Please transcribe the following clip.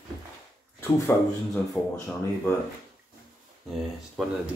2000s unfortunately, but yeah, it's one of the